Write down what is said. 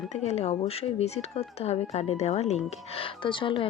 জানতে গেলে অবশ্যই ভিজিট করতে হবে কার্ডে দেওয়া লিঙ্কে। তো চলো।